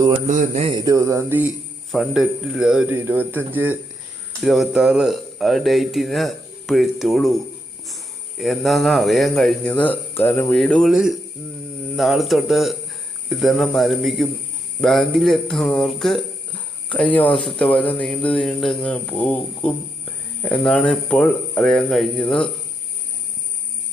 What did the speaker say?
അതുകൊണ്ട് തന്നെ 20-ാം തീയതി ഫണ്ട് എത്തില്ല, ഒരു 25, 26 ആ ഡേറ്റിന് എത്തുള്ളൂ എന്നാണ് അറിയാൻ കഴിഞ്ഞത്. കാരണം വീടുകളിൽ നാളെ തൊട്ട് വിതരണം ആരംഭിക്കും. ബാങ്കിൽ എത്തുന്നവർക്ക് കഴിഞ്ഞ മാസത്തെ പോലെ നീണ്ടു നീണ്ടങ്ങ് പോകും എന്നാണ് ഇപ്പോൾ അറിയാൻ കഴിഞ്ഞത്.